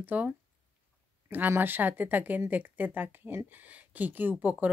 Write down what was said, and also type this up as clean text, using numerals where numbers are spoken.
তো আমার সাথে থাকেন, দেখতে থাকেন কি কি উপকরণ।